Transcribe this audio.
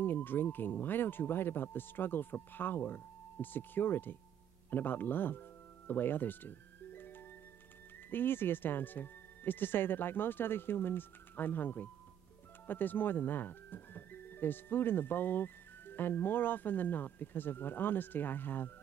And drinking, why don't you write about the struggle for power and security and about love the way others do? The easiest answer is to say that, like most other humans, I'm hungry. But there's more than that. There's food in the bowl, and more often than not, because of what honesty I have,